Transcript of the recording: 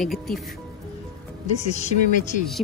Negative. This is Shimemechi.